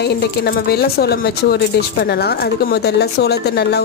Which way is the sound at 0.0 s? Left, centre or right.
Left.